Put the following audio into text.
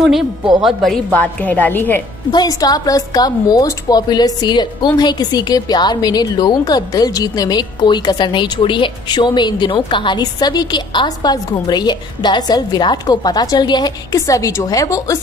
उन्होंने बहुत बड़ी बात कह डाली है। भाई, स्टार प्लस का most popular serial गुम है किसी के प्यार में ने लोगों का दिल जीतने में कोई कसर नहीं छोड़ी है। शो में इन दिनों कहानी सभी के आसपास घूम रही है। दरअसल विराट को पता चल गया है कि सभी जो है वो उस